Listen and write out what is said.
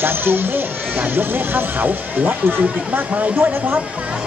การจูงเมฆการยกเมฆข้ามเขา และอื่นๆอีกมากมายด้วยนะครับ